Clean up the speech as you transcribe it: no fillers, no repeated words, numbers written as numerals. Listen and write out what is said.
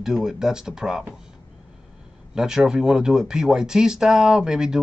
Do it. That's the problem. Not sure if we want to do it PYT style, maybe do